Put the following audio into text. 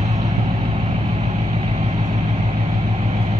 (no speech)